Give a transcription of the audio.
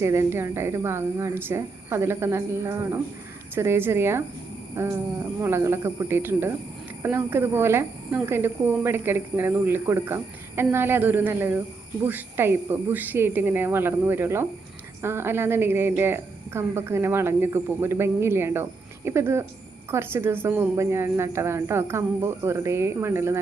ചെയ്തതിന്റെ ഒരു ഭാഗം കാണിച്ച്. അപ്പം അതിലൊക്കെ നല്ലോണം ചെറിയ ചെറിയ മുളകളൊക്കെ പൊട്ടിയിട്ടുണ്ട്. അപ്പം നമുക്കിതുപോലെ നമുക്കതിന്റെ കൂമ്പ് ഇടയ്ക്കിടയ്ക്ക് ഇങ്ങനെ നുള്ളി കൊടുക്കാം. എന്നാലേ അതൊരു നല്ലൊരു ബുഷ് ടൈപ്പ് ബുഷിയായിട്ട് ഇങ്ങനെ വളർന്നു വരുള്ളൂ. അല്ലാന്നുണ്ടെങ്കിൽ അതിന്റെ കമ്പൊക്കെ ഇങ്ങനെ വളഞ്ഞൊക്കെ പോകും, ഒരു ഭംഗിയില്ലാണ്ടോ. ഇപ്പം ഇത് കുറച്ച് ദിവസം മുമ്പ് ഞാൻ നട്ടതാണ് കേട്ടോ. കമ്പ് വെറുതെ മണ്ണിൽ.